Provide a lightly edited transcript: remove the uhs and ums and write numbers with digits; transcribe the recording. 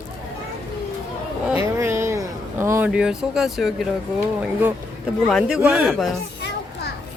어, real 소가죽이라고. 이거 뭐 만들고 하나 봐요.